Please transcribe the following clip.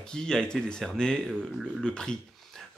Qui a été décerné le prix.